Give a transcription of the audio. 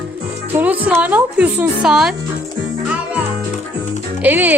Tuğrul Çınar, ne yapıyorsun sen? Evet. Evet.